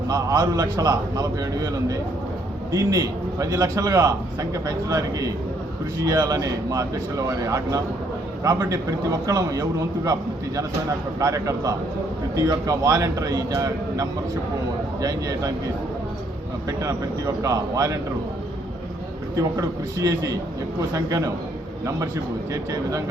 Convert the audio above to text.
6,47,000 ఉంది. దీన్ని 10 లక్షలుగా సంఖ్య పెంచడానికి కృషి చేయాలని మా అధ్యక్షుల వారి ఆజ్ఞ. కాబట్టి ప్రతి ఒక్కరం ఎవరు వంతుగా ప్రతి జనసేన కార్యకర్త, ప్రతి ఒక్క వాలంటీర్, ఈ మెంబర్షిప్ జాయిన్ చేయడానికి పెట్టిన ప్రతి ఒక్క వాలంటీరు ప్రతి ఒక్కరు కృషి చేసి ఎక్కువ సంఖ్యను మెంబర్షిప్ చేర్చే విధంగా.